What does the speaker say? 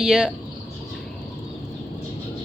เยอะ